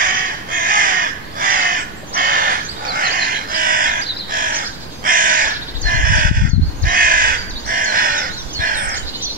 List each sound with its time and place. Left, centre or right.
0.0 s crow: right